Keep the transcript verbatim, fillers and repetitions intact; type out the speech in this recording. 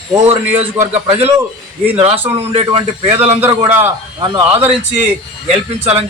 కోవూరు నియోజకవర్గ ప్రజలు, ఈ రాష్ట్రంలో ఉండేటువంటి పేదలందరూ కూడా నన్ను ఆదరించి గెలిపించాలని.